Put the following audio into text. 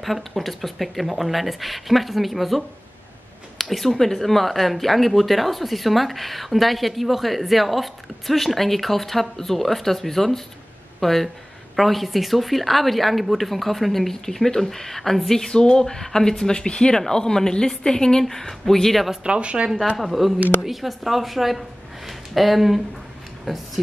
Habt und das Prospekt immer online ist. Ich mache das nämlich immer so. Ich suche mir das immer, die Angebote raus, was ich so mag. Und da ich ja die Woche sehr oft zwischen eingekauft habe, so öfters wie sonst, weil brauche ich jetzt nicht so viel, aber die Angebote von Kaufland nehme ich natürlich mit. Und an sich so haben wir zum Beispiel hier dann auch immer eine Liste hängen, wo jeder was draufschreiben darf, aber irgendwie nur ich was draufschreibe. Das zieht